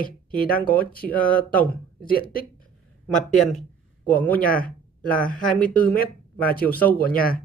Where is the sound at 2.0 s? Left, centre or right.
Left.